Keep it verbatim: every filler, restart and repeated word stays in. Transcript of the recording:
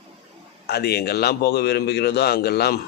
அது எங்கெல்லாம் போக விரும்புகிறதோ அங்கெல்லாம்.